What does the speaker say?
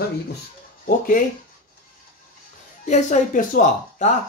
Amigos, ok? E é isso aí, pessoal, tá?